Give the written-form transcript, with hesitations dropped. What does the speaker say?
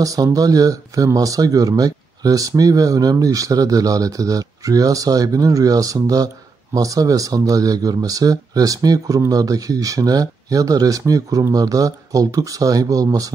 Sandalye ve masa görmek resmi ve önemli işlere delalet eder. Rüya sahibinin rüyasında masa ve sandalye görmesi resmi kurumlardaki işine ya da resmi kurumlarda koltuk sahibi olmasına.